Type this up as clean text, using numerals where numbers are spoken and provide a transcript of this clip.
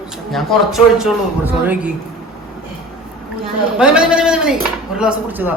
ഞാൻ കുറച്ച് ഒഴിച്ചോളൂ, കുറച്ചുകൂടി ഒഴിക്ക്. മതി മതി മതി മതി മതി, ഒരു ഗ്ലാസ് കുടിച്ചതാ.